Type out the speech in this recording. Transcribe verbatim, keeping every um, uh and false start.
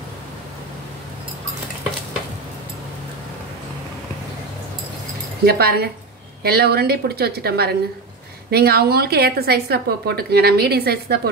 இங்கே பாருங்கள், எல்லா உருண்டையும் பிடிச்சி வச்சுட்டேன் பாருங்கள். நீங்கள் அவங்கவுங்களுக்கு ஏற்ற சைஸில் போ போட்டுக்கோங்க. நான் மீடியம் சைஸ் தான் போட்டு.